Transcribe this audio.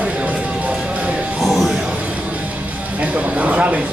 Entonces, challenge.